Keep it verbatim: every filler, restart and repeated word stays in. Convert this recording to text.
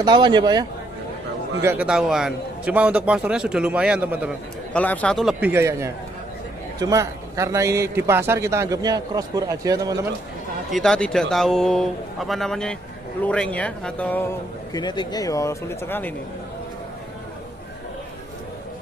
Ketahuan ya Pak ya? Enggak ketahuan. Cuma untuk posturnya sudah lumayan teman-teman. Kalau F satu lebih kayaknya. Cuma karena ini di pasar kita anggapnya crossboard aja teman-teman. Kita tidak tahu apa namanya luringnya atau genetiknya, ya sulit sekali nih.